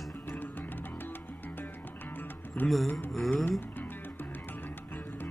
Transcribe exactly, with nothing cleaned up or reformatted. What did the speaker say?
그러면, 응?